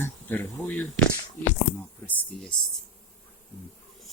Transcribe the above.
Торгую, и напрыск есть.